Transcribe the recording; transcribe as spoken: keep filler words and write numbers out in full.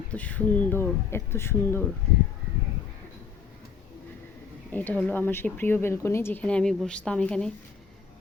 এত সুন্দর, এত সুন্দর। এটা হলো আমার সেই প্রিয় বেলকনি, যেখানে আমি বসতাম এখানে।